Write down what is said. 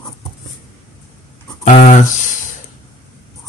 As.